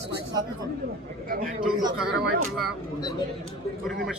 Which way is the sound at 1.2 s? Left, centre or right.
Right.